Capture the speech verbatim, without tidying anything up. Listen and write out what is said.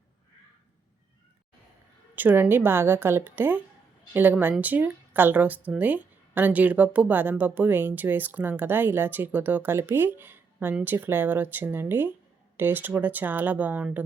చూడండి, బాగా కలిపితే ఇలాగ మంచి కలర్ వస్తుంది. మనం జీడిపప్పు బాదం పప్పు వేయించి వేసుకున్నాం కదా, ఇలాచీతో కలిపి మంచి ఫ్లేవర్ వచ్చిందండి. టేస్ట్ కూడా చాలా బాగుంటుంది.